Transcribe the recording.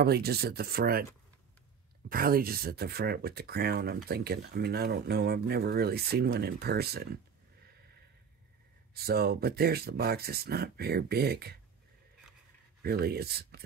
Probably just at the front. Probably just at the front with the crown, I'm thinking. I mean, I don't know. I've never really seen one in person. So, but there's the box. It's not very big. Really, it's.